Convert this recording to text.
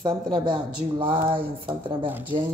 Something about July and something about January.